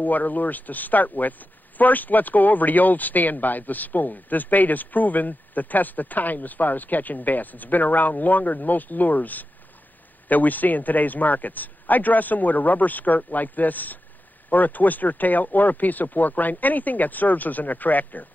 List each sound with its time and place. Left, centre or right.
0.0 s speech: left